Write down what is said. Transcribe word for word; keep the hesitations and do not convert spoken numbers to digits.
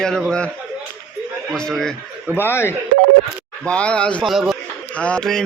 आलो बघा मस्त. Bye bye. आज हा ट्रेन.